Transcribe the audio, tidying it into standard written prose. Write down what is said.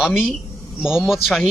আমি মোহাম্মদ শাহিন।